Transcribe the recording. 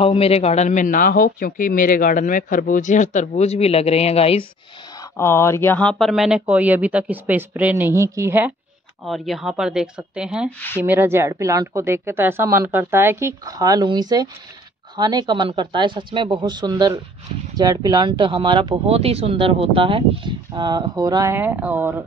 मेरे गार्डन में ना हो, क्योंकि मेरे गार्डन में खरबूजे और तरबूज भी लग रहे हैं गाइस। और यहाँ पर मैंने कोई अभी तक इस पर स्प्रे नहीं की है। और यहाँ पर देख सकते हैं कि मेरा जेड प्लांट को देख के तो ऐसा मन करता है कि खा लूँ इसे, खाने का मन करता है सच में। बहुत सुंदर जेड प्लांट हमारा बहुत ही सुंदर होता है, हो रहा है। और।